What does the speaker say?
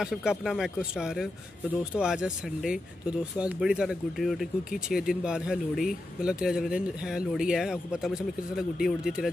आप सबका अपना मैको स्टार। तो दोस्तों आज है संडे। तो दोस्तों आज बड़ी ज़्यादा गुड्डी उड़ी, क्योंकि 6 दिन बाद है लोहड़ी, मतलब 13 जनवरी दिन है लोहड़ी है। आपको पता है कितनी ज़्यादा गुड्डी उड़ती है 13।